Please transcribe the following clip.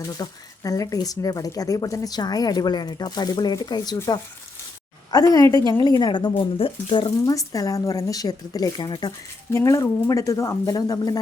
കേട്ടോ. നല്ല ടേസ്റ്റിന്റെ വടയ്ക്ക്. അതേപോലെ തന്നെ ചായ അടിപൊളിയാണ് കേട്ടോ. അപ്പോൾ അടിപൊളിയായിട്ട് കഴിച്ചു കേട്ടോ. അത് കഴിഞ്ഞിട്ട് ഞങ്ങൾ ഈ നടന്നു പോകുന്നത് ധർമ്മസ്ഥല എന്ന് പറയുന്ന ക്ഷേത്രത്തിലേക്കാണ് കേട്ടോ. ഞങ്ങൾ റൂം എടുത്തതും അമ്പലവും തമ്മിൽ.